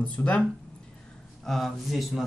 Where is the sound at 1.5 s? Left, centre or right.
Centre.